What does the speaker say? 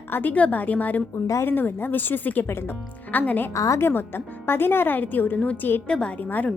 അധിക ഭാര്യമാരും ഉണ്ടായിരുന്നുവെന്ന് വിശ്വസിക്കപ്പെടുന്നു. അങ്ങനെ ആകെ മൊത്തം 16,108 ഭാര്യമാരുണ്ട്.